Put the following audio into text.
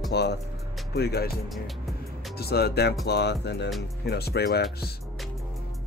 Cloth. Put you guys in here. Just a damp cloth and then, you know, spray wax.